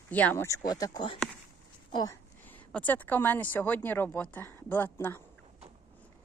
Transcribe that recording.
Ямочку отако. О, оце така в мене сьогодні робота блатна.